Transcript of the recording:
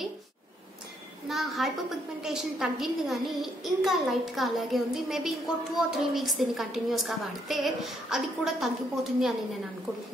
నా హైపోపిగ్మెంటేషన్ తగ్గింది కానీ ఇంకా లైట్గా అలాగే ఉంది. మేబీ ఇంకో 2 or 3 weeks దీన్ని కంటిన్యూస్గా వాడితే అది కూడా తగ్గిపోతుంది అని నేను అనుకుంటున్నాను.